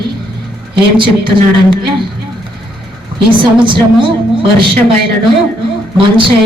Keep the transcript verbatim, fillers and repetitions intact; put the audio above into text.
ఏం చెప్తున్నాడంటే, ఈ సంవత్సరము వర్షమైనను మంచు.